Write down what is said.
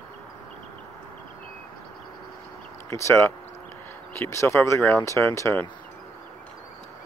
Good setup. Keep yourself over the ground, turn, turn.